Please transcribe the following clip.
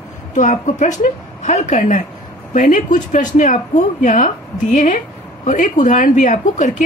तो आपको प्रश्न हल करना है। मैंने कुछ प्रश्न आपको यहाँ दिए हैं और एक उदाहरण भी आपको करके।